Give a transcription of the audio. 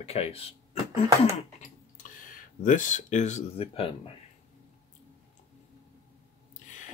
The case. This is the pen.